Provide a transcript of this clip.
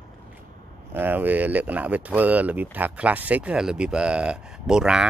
វាលក្ខណៈវាធ្វើរបៀបថា classic របៀបបុរាណ។